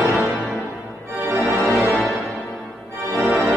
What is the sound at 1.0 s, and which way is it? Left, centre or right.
Organ, right.